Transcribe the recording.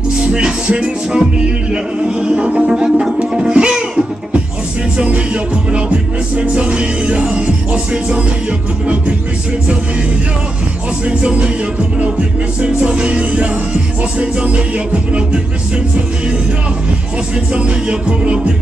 Sweet Sinsemilla. Sinsemilla coming out, give me Sinsemilla. Sinsemilla coming out, give me Sinsemilla. Sinsemilla coming out, give me Sinsemilla. Sinsemilla coming out, give me Sinsemilla. Sinsemilla coming out, give